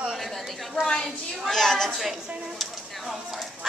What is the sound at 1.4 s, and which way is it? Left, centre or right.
Speech, centre.